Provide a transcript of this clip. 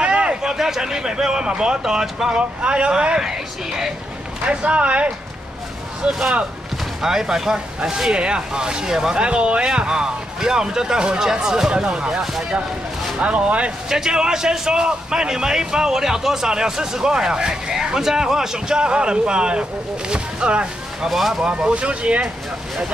无条钱你袂买，我嘛无法度啊，100块。来两个，来三个，四个。啊，100块。来四个啊。啊，四个。来五个啊。啊，不要，我们就带回家吃。来这，来五个。姐姐，我要先说，卖你们一包，我了多少？了40块啊。我知影花上少花200。二来。啊，无啊，无啊，无。有收钱的。